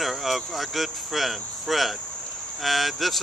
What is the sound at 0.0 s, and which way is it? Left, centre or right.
Speech, centre.